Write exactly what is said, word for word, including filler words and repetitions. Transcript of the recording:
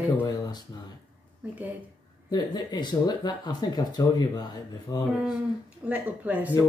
Takeaway last night. We did. The, the, it's a little. I think I've told you about it before. Mm, little place. You